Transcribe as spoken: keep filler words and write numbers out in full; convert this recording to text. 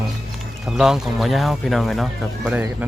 ทำลองของหมอยาวพี่น้องเอ้ยเนาะกับบ่ได้